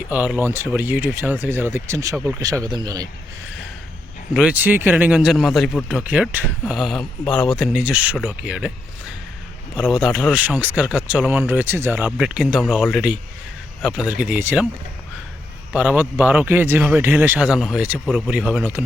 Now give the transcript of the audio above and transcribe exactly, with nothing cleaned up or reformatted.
আর launch labour YouTube channel থেকে যারা দেখছেন, সকলকে স্বাগতম জানাই। রয়েছি কেরানীগঞ্জের মাদারীপুর ডকইয়ার্ড, পারাবতের নিজস্ব ডকইয়ার্ডে। পারাবত আঠারোর সংস্কার কাজ চলমান রয়েছে, যার আপডেট কিন্তু আমরা অলরেডি আপনাদেরকে দিয়েছিলাম। পারাবত বারোকে যেভাবে ঢেলে সাজানো হয়েছে, পুরোপুরিভাবে নতুন।